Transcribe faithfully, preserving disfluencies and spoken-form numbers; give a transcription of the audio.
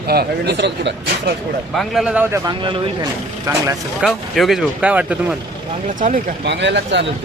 दुसराच कुठं? दुसराच कुठं. बांगलाला जाऊ द्या, बांगलाला होईल का नाही चांगलं असेल का हो? योगेश भाऊ, काय वाटतं तुम्हाला? बांगला चालू आहे का? बांगल्यालाच चालेल.